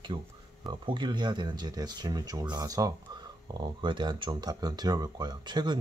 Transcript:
학교 포기를 해야 되는지에 대해서 질문이 좀 올라와서 그거에 대한 좀 답변 드려볼 거예요. 최근.